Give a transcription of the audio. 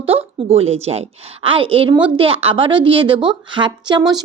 গলে যায়। আর এর মধ্যে আবারও দিয়ে দেব হাফ চামচ।